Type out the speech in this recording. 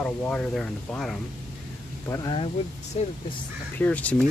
Lot of water there on the bottom, but I would say that this appears to me